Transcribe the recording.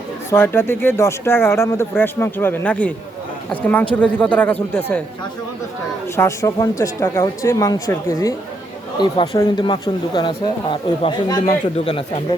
6টা থেকে 10টা 11টার মধ্যে ফ্রেশ মাংস পাবেন নাকি? আজকে মাংসের কেজি কত টাকা চলতেছে? 750 টাকা হচ্ছে মাংসের কেজি। এই পাশেও কিন্তু মাংসের দোকান আছে, আর ওই পাশেও কিন্তু মাংসের দোকান আছে। আমরা।